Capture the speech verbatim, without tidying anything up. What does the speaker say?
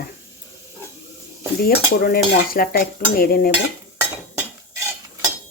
দিয়ে ফোড়নের মশলাটা একটু নেড়ে নেব।